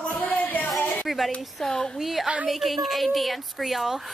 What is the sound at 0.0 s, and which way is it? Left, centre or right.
Music, left.